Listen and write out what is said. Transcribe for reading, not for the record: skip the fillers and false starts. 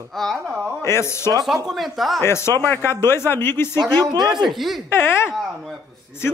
Ah, não. É só comentar. É só marcar dois amigos e seguir o povo. Aqui? É. Ah, não é possível. Se